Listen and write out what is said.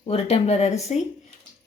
ஒரு டம்ளர் அரிசி.